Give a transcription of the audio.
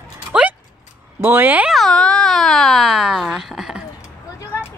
어이? 뭐예요?